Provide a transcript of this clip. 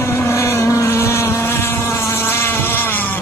(no speech)